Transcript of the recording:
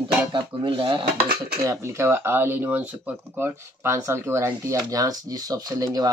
तरह का आपको मिल रहा है। आप देख सकते हैं, आप लिखा हुआ all in one super cooker, 5 साल की वारंटी। आप जहाँ से जिस शॉप से लेंगे वहाँ।